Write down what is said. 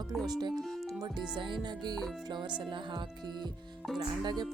ಅಷ್ಟೇ ತುಂಬ ಡಿಸೈನಾಗಿ ಫ್ಲವರ್ಸ್ ಎಲ್ಲ ಹಾಕಿ ಗ್ರ್ಯಾಂಡಾಗೆ.